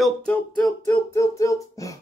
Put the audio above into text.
Tilt, tilt, tilt, tilt, tilt, tilt.